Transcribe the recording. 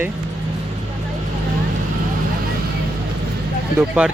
दुपार.